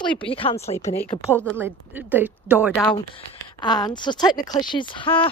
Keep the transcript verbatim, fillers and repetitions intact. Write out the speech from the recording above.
Sleep, but you can sleep in it. You can pull the lid, the door down, and so technically she's half.